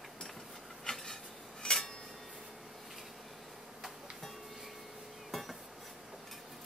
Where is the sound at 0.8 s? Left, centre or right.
Centre.